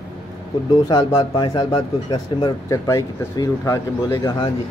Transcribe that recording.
कोई 2 साल बाद, 5 साल बाद कोई कस्टमर चारपाई की तस्वीर उठा के बोलेगा हाँ जी।